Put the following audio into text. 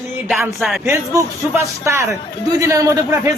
Dancer, Facebook superstar, 2 দিনের মধ্যে পুরো।